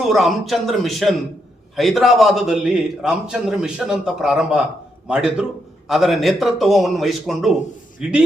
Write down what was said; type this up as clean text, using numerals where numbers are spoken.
Ramachandra mission ಹೈದರಾಬಾದದಲ್ಲಿ Ramachandra mission ಅಂತ ಪ್ರಾರಂಭ ಮಾಡಿದ್ರು. ಅದರ ನೇತೃತ್ವವನ್ನು ವಹಿಸಿಕೊಂಡು ಇಡೀ.